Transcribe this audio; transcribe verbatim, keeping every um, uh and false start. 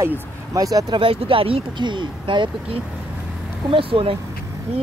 Mas é através do garimpo que na época que começou, né? E